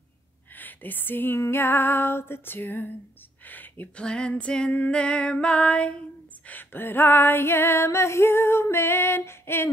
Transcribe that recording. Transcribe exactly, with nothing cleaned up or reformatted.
They sing out the tunes you plant in their minds, but I am a human in.